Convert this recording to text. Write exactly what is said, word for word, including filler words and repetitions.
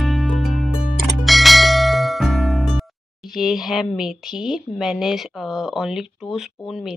ये है मेथी, मैंने only to spoon मेथी।